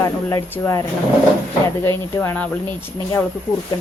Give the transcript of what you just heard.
ഉള്ളടിച്ച് വാരണം. പിന്നെ അത് കഴിഞ്ഞിട്ട് വേണം അവൾ നീച്ചിട്ടുണ്ടെങ്കിൽ അവൾക്ക് കുറുക്ക്.